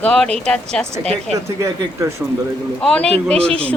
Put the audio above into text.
God, এটা just দেখেন। এক একটা থেকে এক একটা সুন্দর এগুলো। অনেক বেশি।